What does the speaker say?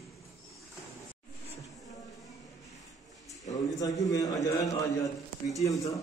और ये था कि मैं आज आया, आज PTM था।